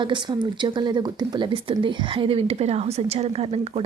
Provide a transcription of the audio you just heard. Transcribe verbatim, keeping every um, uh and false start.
భాగస్వామి ఉద్యోగం లేదా గుర్తింపు లభిస్తుంది. ఐదు ఇంటిపై రాహు సంచారం కారణంగా కూడా.